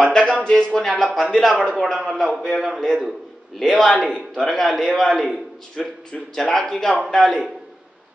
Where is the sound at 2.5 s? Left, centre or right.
Centre.